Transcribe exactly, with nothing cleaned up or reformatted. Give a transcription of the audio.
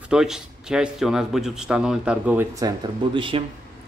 В той части у нас будет установлен торговый центр в будущем.